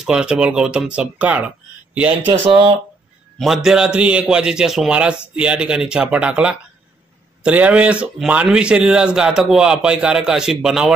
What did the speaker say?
Constable Gautam Sapkal यांच्यासह मध्यरात्री 1 वाजेच्या सुमारास या ठिकाणी छापा टाकला. तर यावेळेस मानवी शरीरास घातक व अपायकारक अशी बनावट.